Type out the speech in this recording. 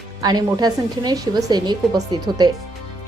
आणि मोठ्या संख्येने शिवसैनिक उपस्थित होते.